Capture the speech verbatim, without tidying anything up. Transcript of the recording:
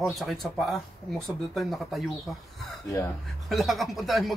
Oh, sakit sa paa. Most of the time nakatayo ka. Yeah. Wala kang pa tayo.